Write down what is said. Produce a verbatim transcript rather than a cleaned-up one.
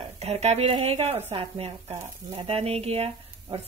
घर का भी रहेगा और साथ में आपका मैदा नहीं गया और।